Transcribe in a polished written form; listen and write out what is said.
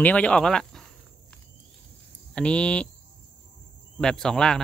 นี้ก็จะออกแล้วล่ะ อันนี้ แบบสองรากนะ